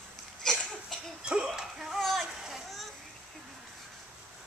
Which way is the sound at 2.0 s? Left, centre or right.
Centre.